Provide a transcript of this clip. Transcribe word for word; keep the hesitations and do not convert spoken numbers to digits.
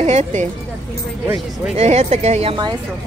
Es este. Es este que se llama eso.